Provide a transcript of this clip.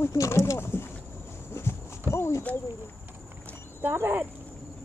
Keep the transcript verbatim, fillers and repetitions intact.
He came right up. Oh, he's vibrating. Stop it!